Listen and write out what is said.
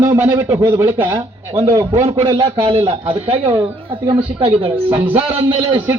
ಮನೆ ಬಿಟ್ಟು ಹೋದ ಬಳಿಕ ಒಂದು ಫೋನ್ ಕೂಡ ಇಲ್ಲ, ಕಾಲಿಲ್ಲ. ಅದಕ್ಕಾಗಿ ಅತ್ತಿಗೆಮ್ಮ ಸಿಟ್ಟಾಗಿದ್ದಾಳೆ. ಸಂಸಾರ ಅಂದ್ಮೇಲೆ ಸಿಟ್ಟು.